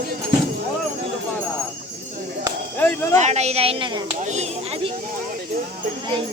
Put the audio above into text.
ఇది అయినదా? అది.